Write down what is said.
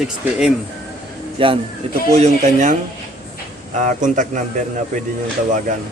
6 PM. Yan, ito po yung kanyang contact number na pwede niyong tawagan.